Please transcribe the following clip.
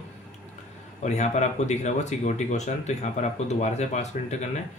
और यहाँ पर आपको दिख रहा होगा सिक्योरिटी क्वेश्चन, तो यहाँ पर आपको दोबारा से पासवर्ड एंटर करना है।